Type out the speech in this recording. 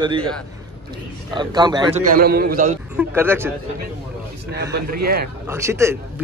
अब कहाँ बहन से कैमरा मुंह में घुसा दूं। कर दे अक्षित। स्नैप बन रही है। अक्षित।